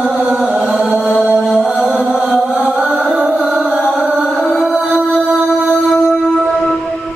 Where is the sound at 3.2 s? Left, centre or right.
Centre.